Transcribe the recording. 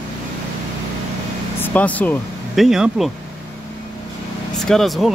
Espaço bem amplo. Escadas rolantes.